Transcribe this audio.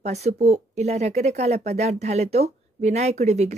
పసుపు ఇలా రకరకాల పదార్థాలతో వినాయకుడి విగ్రహం.